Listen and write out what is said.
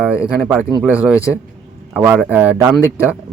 এখানে parking place রয়েছে। আবার ডান দিকটা।